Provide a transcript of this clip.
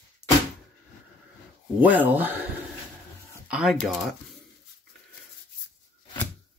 Well, I got